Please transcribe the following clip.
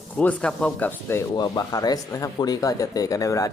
ครูซครับพบกับสเตอัวบาคาเรสนะครับคู่นี้ก็จะเตะกันในเวลา